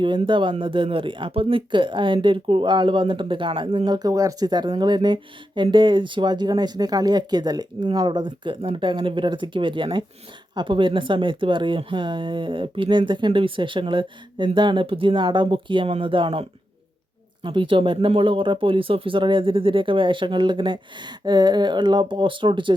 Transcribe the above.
എന്താ വന്നത് എന്ന് പറയും. അപ്പോൾ നിൽക്ക്, എന്റെ ഒരു ആൾ വന്നിട്ടുണ്ട് കാണാൻ, നിങ്ങൾക്ക് ഇറച്ചി തരാം, നിങ്ങൾ എന്നെ എന്റെ ശിവാജി ഗണേശനെ കളിയാക്കിയതല്ലേ, നിങ്ങളവിടെ നിൽക്ക് എന്നിട്ട് അങ്ങനെ ഇവരുടെ അടുത്തേക്ക് വരികയാണേ. അപ്പോൾ വരുന്ന സമയത്ത് പറയും, പിന്നെ എന്തൊക്കെയുണ്ട് വിശേഷങ്ങൾ, എന്താണ് പുതിയ നാടകം ബുക്ക് ചെയ്യാൻ വന്നതാണോ? അപ്പോൾ ഈ ചുമരിന്റെ മുകളിൽ കുറേ പോലീസ് ഓഫീസറുടെ അതിനെതിരെയൊക്കെ വേഷങ്ങളിലിങ്ങനെ ഉള്ള പോസ്റ്റർ ഒട്ടിച്ച്.